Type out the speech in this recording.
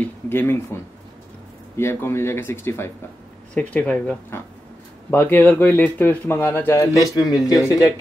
Gaming phone, ये आपको मिल जाएगा 65 का। 65 का। हाँ। बाकी अगर कोई लिस्ट विस्ट मंगाना चाहे तो लिस्ट भी मिल जाएगी।